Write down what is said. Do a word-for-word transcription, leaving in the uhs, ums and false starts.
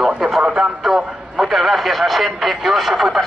E, polo tanto, moitas gracias á xente que hoxe foi.